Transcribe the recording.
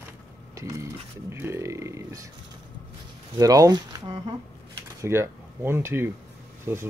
TJs. Is that all of them? Mm-hmm. So we got 1, 2. So this is